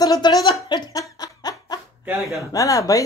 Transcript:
لتڑے دا۔ کہنا، کہنا۔ نہ، نہ بھائی۔